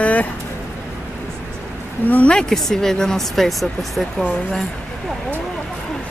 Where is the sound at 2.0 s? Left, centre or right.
Left.